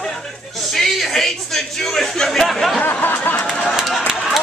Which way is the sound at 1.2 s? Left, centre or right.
Centre.